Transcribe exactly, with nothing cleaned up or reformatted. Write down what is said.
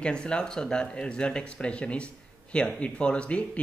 Cancel out, so that result expression is here. It follows the